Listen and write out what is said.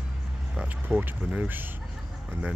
That's Puerto Banús, and then